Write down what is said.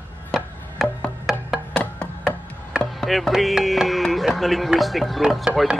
Every ethnolinguistic group, according